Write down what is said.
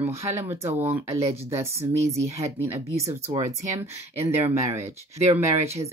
Mohale Motaung alleged that Somizi had been abusive towards him in their marriage. Their marriage has